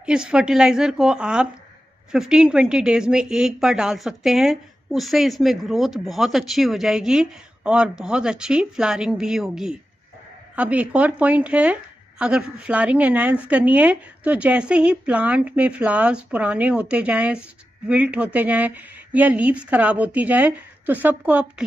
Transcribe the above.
इस फर्टिलाइज़र को आप 15-20 डेज़ में एक बार डाल सकते हैं, उससे इसमें ग्रोथ बहुत अच्छी हो जाएगी और बहुत अच्छी फ्लावरिंग भी होगी। अब एक और पॉइंट है, अगर फ्लावरिंग एनहांस करनी है तो जैसे ही प्लांट में फ्लावर्स पुराने होते जाएं, विल्ट होते जाएं या लीव्स ख़राब होती जाएं, तो सबको आप